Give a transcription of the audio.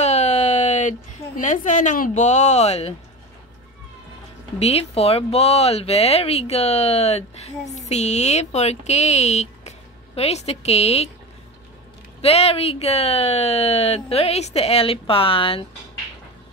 Good. Nasaan ang ball? B for ball. Very good. C for cake. Where is the cake? Very good. Where is the elephant?